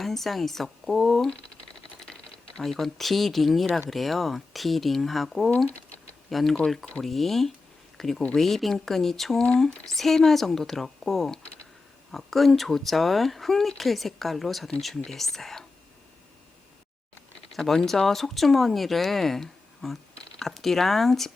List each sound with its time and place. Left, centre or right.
0.0 s speech: centre
2.6 s speech: centre
5.6 s typing: left
6.3 s speech: centre
17.5 s speech: centre